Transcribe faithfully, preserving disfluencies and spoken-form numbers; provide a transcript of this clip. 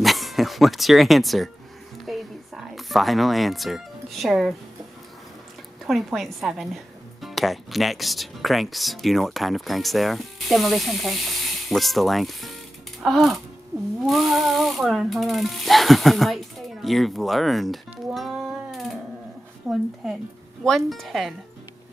What's your answer? Baby size. Final answer. Sure. twenty point seven. Okay, next, cranks. Do you know what kind of cranks they are? Demolition cranks. What's the length? Oh, whoa. Hold on, hold on. I might say it on. You've learned. One, one ten. One ten.